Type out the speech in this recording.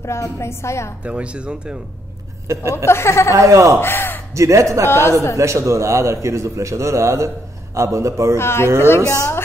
Pra ensaiar. Então hoje vocês vão ter um. Opa! Aí, ó, direto da casa do Flecha Dourada, Arqueiros do Flecha Dourada, a banda Power Ai, Girls. Que legal.